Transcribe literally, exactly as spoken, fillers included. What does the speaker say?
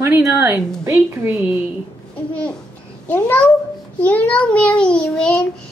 twenty-nine, bakery. Mm-hmm. You know, you know Mary Lynn.